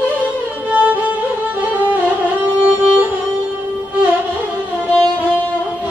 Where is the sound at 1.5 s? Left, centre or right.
Right.